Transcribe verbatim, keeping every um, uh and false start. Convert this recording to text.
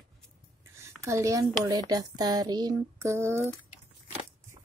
Kalian boleh daftarin ke.